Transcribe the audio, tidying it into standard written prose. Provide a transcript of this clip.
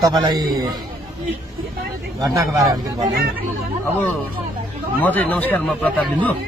तपाईँलाई घटनाको बारेमा अलिकति भन्नु। अब म चाहिँ नमस्कार, म प्रताप लिम्बू।